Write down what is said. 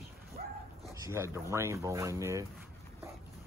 She had the rainbow in there.